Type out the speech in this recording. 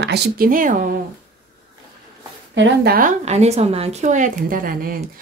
아쉽긴 해요. 베란다 안에서만 키워야 된다라는.